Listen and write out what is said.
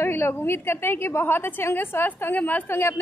सभी लोग उम्मीद करते हैं कि बहुत अच्छे होंगे, स्वस्थ होंगे, मस्त होंगे अपने।